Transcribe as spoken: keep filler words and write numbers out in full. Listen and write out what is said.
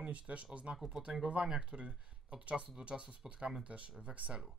Też o znaku potęgowania, który od czasu do czasu spotkamy też w Excelu.